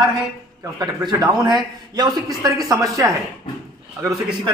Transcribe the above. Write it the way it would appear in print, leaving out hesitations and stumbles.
है, क्या उसका टेम्परेचर डाउन है, या उसे किस तरह की समस्या है। अगर उसे किसी तरह।